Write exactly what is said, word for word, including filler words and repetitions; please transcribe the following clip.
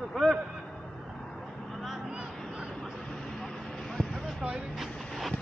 Hemen sahile.